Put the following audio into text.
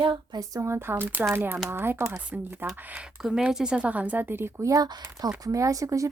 발송은 다음 주 안에 아마 할 것 같습니다. 구매해주셔서 감사드리고요. 더 구매하시고